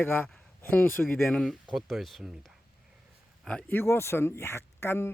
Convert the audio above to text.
홍숙이 되는 곳도 있습니다. 이곳은 약간